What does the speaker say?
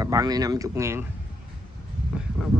Bạn này 50.000. Nó